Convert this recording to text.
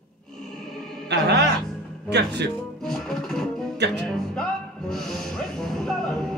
Aha! Got you. Gotcha.